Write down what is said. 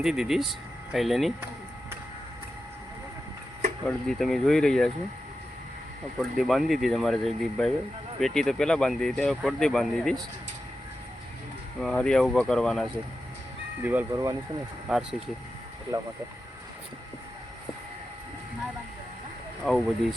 બાંધી દીધી ખાઈલેની પડદી તમે જોઈ રહ્યા છો. આ પડદી બાંધી દીધી અમારે જયદીપભાઈએ. પેટી તો પહેલાં બાંધી દીધી, હવે પડદી બાંધી દીધી. હરિયા ઊભા કરવાના છે, દિવાલ ભરવાની છે ને આરસીસી, એટલા માટે આવું બધી.